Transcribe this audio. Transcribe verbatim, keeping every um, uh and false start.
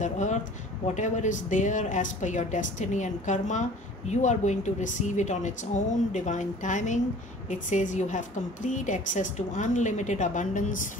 Earth. Whatever is there as per your destiny and karma, you are going to receive it on its own divine timing. It says you have complete access to unlimited abundance.